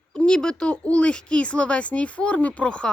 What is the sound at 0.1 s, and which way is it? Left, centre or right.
Speech, centre.